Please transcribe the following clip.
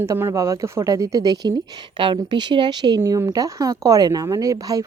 আমার বাবাকে ফোঁটা দিতে দেখিনি, কারণ পিসিরা সেই নিয়মটা করে না, মানে ভাই।